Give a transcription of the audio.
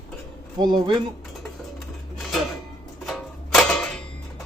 Половину щепи.